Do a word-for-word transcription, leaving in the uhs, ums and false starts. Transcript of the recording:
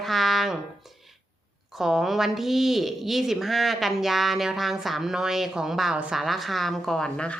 ทาง ของวันที่ ยี่สิบห้า กันยาแนวทางสามนอยของบ่าวสารคามก่อนนะคะ